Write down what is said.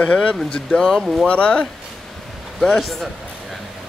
من قدام وورا بس. يعني.